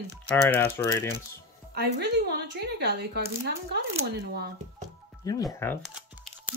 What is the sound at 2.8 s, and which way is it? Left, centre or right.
Speech, right.